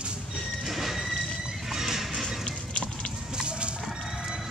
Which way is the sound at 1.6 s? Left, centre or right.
Centre.